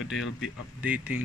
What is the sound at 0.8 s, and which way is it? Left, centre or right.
Speech, centre.